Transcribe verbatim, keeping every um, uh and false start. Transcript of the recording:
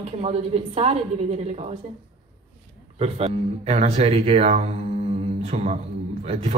Anche modo di pensare e di vedere le cose. Perfetto. È una serie che ha un, insomma, è di